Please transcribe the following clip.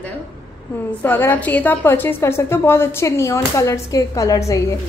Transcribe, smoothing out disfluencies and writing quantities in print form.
तो अगर आप चाहिए तो आप परचेज कर सकते हो। बहुत अच्छे नियॉन कलर्स के कलर्स है ये।